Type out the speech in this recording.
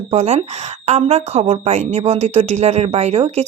বলেন, আমরা খবর পাই নিবন্ধিত ডিলারের বাইরেও কিছু।